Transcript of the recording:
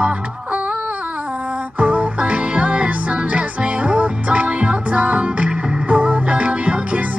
Open your lips and just me hooked on your tongue. Hold of your kiss.